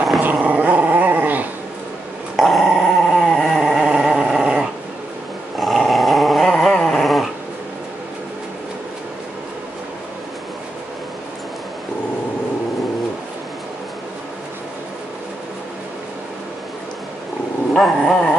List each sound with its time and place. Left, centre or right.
0.2 s dog: right
2.3 s dog: centre
17.7 s dog: centre